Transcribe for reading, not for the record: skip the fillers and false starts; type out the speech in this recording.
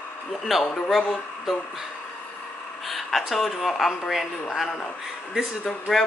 No, the Rebel, I told you I'm brand new. I don't know. This is the